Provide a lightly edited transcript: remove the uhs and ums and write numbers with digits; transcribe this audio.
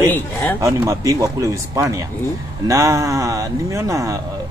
Hao ni mabingwa kule Hispania. Na nimeona.